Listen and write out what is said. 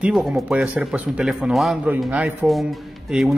Como puede ser pues un teléfono Android, un iPhone, un